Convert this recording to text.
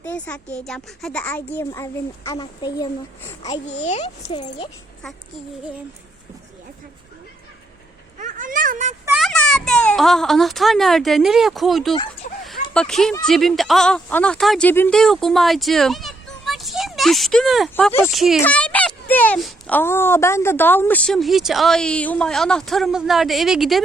Saklayacağım. Hadi ayayım evin anahtarını. Ayayım şöyle saklayayım. Şuraya saklayayım. Aa, anne anahtar nerede? Aa, anahtar nerede? Nereye koyduk? Bakayım cebimde. Aa, anahtar cebimde yok Umay'cığım. Evet, dur bakayım ben. Düştü mü? Bak bakayım. Kaybettim. Aa, ben de dalmışım hiç. Ay Umay, anahtarımız nerede? Eve gidemiyorum.